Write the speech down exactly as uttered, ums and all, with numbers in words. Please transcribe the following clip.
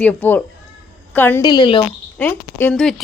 എത്തിയപ്പോൾ കണ്ടില്ലല്ലോ. ഏ, എന്തു പറ്റി?